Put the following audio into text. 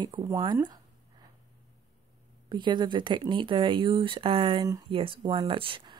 One because of the technique that I use, and yes, one latch.